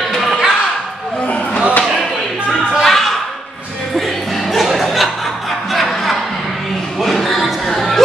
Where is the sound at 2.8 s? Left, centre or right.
Centre.